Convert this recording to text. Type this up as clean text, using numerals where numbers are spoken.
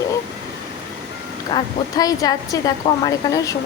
আর কোথায় যাচ্ছে দেখো আমার এখানে।